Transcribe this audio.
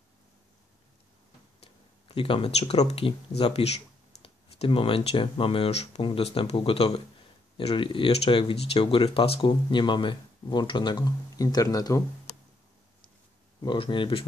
Klikamy trzy kropki, zapisz. W tym momencie mamy już punkt dostępu gotowy. Jeżeli jeszcze, jak widzicie u góry w pasku, nie mamy włączonego internetu, bo już mielibyśmy.